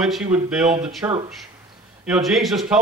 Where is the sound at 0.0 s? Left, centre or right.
Centre.